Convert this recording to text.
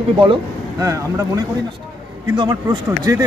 তুমি বলো। হ্যাঁ, আমরা মনে করি না, কিন্তু আমার প্রশ্ন, যে।